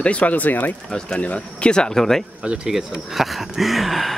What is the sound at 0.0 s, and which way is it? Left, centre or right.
Speech, left.